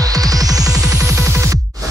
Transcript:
(no speech)